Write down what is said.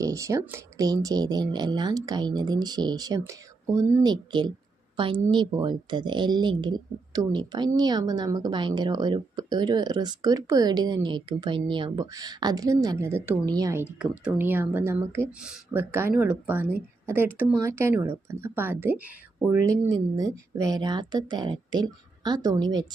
ശേഷം ക്ലീൻ ചെയ്ത് എല്ലാം കഴിഞ്ഞതിന് ശേഷം ഒന്നിക്കിൽ പഞ്ഞി പോലത്തത് അല്ലെങ്കിൽ തുണി. പഞ്ഞിയാകുമ്പോൾ നമുക്ക് ഭയങ്കര ഒരു റിസ്ക്, ഒരു പേടി തന്നെയായിരിക്കും പഞ്ഞിയാകുമ്പോൾ. അതിലും നല്ലത് തുണിയായിരിക്കും. തുണിയാകുമ്പോൾ നമുക്ക് വെക്കാനും എളുപ്പമാണ്, അതെടുത്ത് മാറ്റാനും എളുപ്പമാണ്. അപ്പോൾ അത് ഉള്ളിൽ നിന്ന് വരാത്ത തരത്തിൽ ആ തുണി വെച്ച്.